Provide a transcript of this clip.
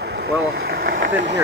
Well, I've been here.